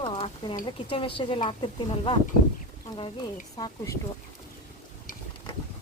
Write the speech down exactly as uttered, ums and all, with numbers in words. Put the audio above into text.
ಹಾಕ್ತೀನಿ. ಅಂದರೆ ಕಿಚನ್ ವೇಸ್ಟೇಜಲ್ಲಿ ಹಾಕ್ತಿರ್ತೀನಲ್ವ, ಹಾಗಾಗಿ ಸಾಕು ಇಷ್ಟು.